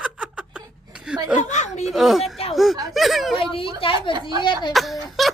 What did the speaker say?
ไประวังดีๆ นะเจ้า ข่อยดีใจแบบสิเฮ็ดให้ข่อย